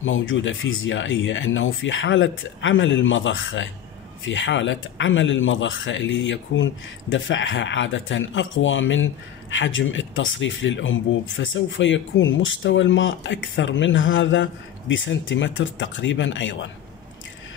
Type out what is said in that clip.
موجودة فيزيائية أنه في حالة عمل المضخة اللي يكون دفعها عادة أقوى من حجم التصريف للأنبوب، فسوف يكون مستوى الماء أكثر من هذا بسنتيمتر تقريبا أيضا.